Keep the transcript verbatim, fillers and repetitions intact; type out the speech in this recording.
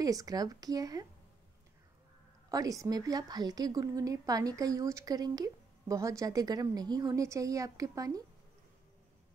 Scrub किया है। और इसमें भी आप हल्के गुनगुने पानी का यूज करेंगे, बहुत ज़्यादा गर्म नहीं होने चाहिए आपके पानी।